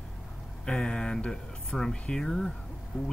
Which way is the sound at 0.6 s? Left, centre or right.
Centre.